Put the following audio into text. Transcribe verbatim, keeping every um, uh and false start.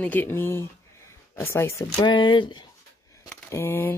To get me a slice of bread and